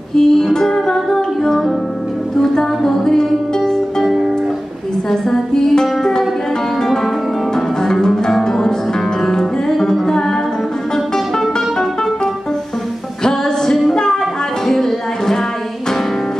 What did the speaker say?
Y me bandoneón tu tango gris. Quizás a ti te llame igual al un amor sentimental. 'Cause tonight I feel like dying.